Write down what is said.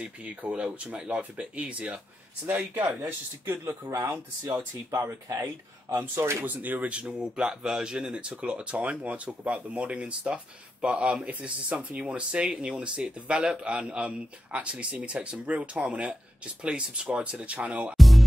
CPU cooler, which will make life a bit easier. So there you go, there's just a good look around the CIT Barricade. I'm sorry it wasn't the original all black version and it took a lot of time while I talk about the modding and stuff. But if this is something you want to see and you want to see it develop and actually see me take some real time on it, just please subscribe to the channel.